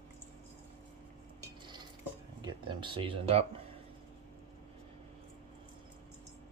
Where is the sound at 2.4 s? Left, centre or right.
Centre.